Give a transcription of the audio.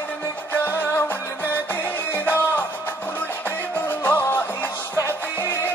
مكة والمدينة، قولوا الحبيب الله يشفع فينا.